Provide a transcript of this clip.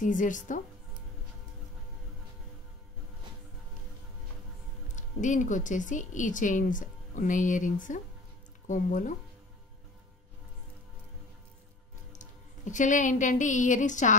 సీజర్స్తో. దీనికి వచ్చేసి ఈ చైన్స్ ఉన్న ఇయర్ రింగ్స్ కోంబోలో. యాక్చువల్గా ఏంటంటే ఈ ఇయర్ రింగ్స్ చాలా